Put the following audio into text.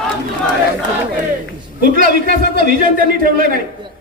कुठला विकासाचं व्हिजन त्यांनी ठेवलं नाही.